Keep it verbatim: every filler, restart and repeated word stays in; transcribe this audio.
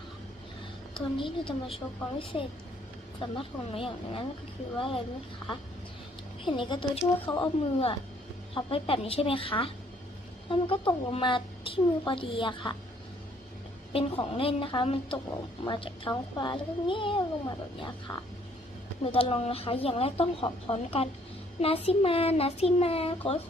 ตัวนี้หนูจะมาโชว์ความวิเศษ สามารถของหนูอย่างหนึ่งนั่นก็คือว่าอะไรไหมคะ เห็นในการ์ตูนที่ว่าเขาเอามืออะรับไว้แบบนี้ใช่ไหมคะ แล้วมันก็ตกลงมาที่มือพอดีอะค่ะ เป็นของเล่นนะคะ มันตกลงมาจากท้องฟ้าแล้วก็แง่ลงมาแบบนี้ค่ะ หนูจะลองนะคะ อย่างแรกต้องขอพรกัน นาซิมา นาซิมาขอให้